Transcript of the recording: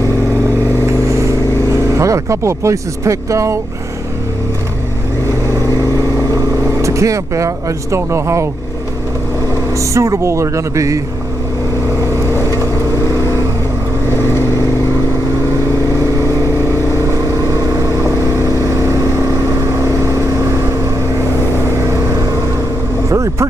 I got a couple of places picked out to camp at. I just don't know how suitable they're going to be. Very pretty.